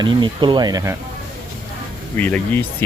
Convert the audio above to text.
อันนี้มีกล้วยนะฮะ หวีละ20